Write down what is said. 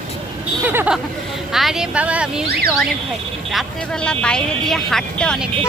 আরে বাবা, মিউজিক অনেক হয়। রাত্রেবেলা বাইরে দিয়ে হাঁটতে অনেক বেশি।